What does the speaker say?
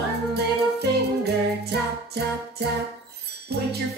One little finger, tap, tap, tap. Point your